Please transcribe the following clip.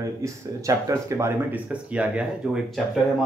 इस चैप्टर्स के बारे में डिस्कस किया गया है। जो एक चैप्टर है।